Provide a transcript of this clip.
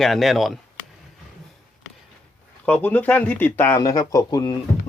งานแน่นอน ขอบคุณทุกท่านที่ติดตามนะครับ ขอบคุณ